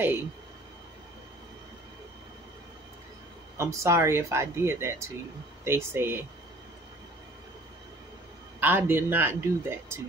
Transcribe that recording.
I'm sorry if I did that to you. They said, I did not do that to